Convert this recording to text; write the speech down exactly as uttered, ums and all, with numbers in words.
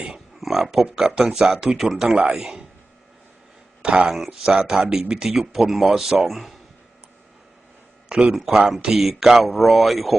มาพบกับท่านสาธุชนทั้งหลาย ทางสถานีวิทยุพลมสอง คลื่นความถี่ เก้าร้อยหก